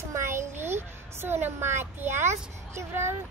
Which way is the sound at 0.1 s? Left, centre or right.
Right.